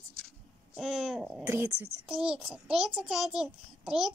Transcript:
30. 30, 31, 30.